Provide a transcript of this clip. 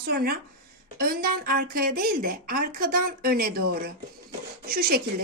Sonra önden arkaya değil de arkadan öne doğru şu şekilde.